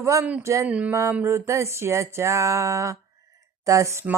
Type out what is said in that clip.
జన్మ మృతస్య చ.